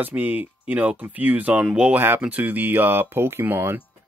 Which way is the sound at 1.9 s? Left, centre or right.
Right.